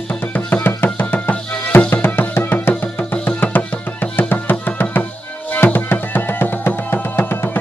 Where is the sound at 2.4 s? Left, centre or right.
Left.